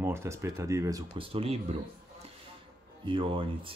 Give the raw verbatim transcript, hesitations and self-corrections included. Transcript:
Molte aspettative su questo libro. Io ho iniziato.